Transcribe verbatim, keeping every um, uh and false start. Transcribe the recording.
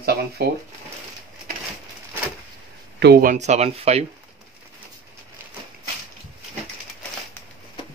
Seven four two one seven five.